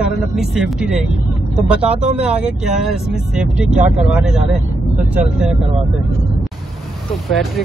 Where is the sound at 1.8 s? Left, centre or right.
Right.